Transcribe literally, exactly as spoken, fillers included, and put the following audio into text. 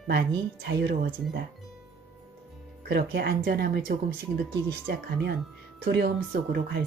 많이 자유로워진다. 그렇게 안전함을 조금씩 느끼기 시작하면 두려움 속으로 갈